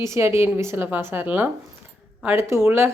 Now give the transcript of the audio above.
ஈஸியாக டிஎன்பிஎஸ்சியில் பாஸ் ஆகிடலாம். அடுத்து உலக